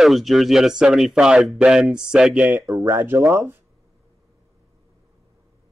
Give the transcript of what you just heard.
Jersey out of 75, Ben Seguin Radulov.